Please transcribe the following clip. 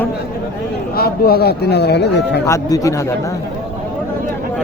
আর 2000 3000 হলে। আর 2-3 হাজার না?